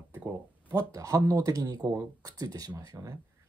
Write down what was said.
ってこう、パッて反応的にこうくっついてしまうんですよね。